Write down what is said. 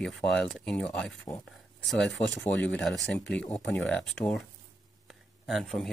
Files in your iPhone. So guys, first of all, you will have to simply open your app store, and from here